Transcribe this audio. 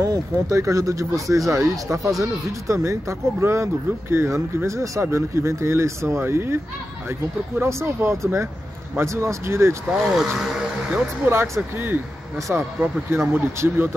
Então, conta aí com a ajuda de vocês aí, está fazendo vídeo também, tá cobrando, viu? Porque ano que vem você já sabe, ano que vem tem eleição aí, aí vão procurar o seu voto, né? Mas e o nosso direito, tá onde? Tem outros buracos aqui, nessa própria aqui na Muritiba e outra.